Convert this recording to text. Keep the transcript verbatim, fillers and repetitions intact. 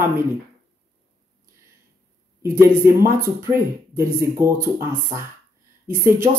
Family. If there is a man to pray, there is a God to answer. He said, just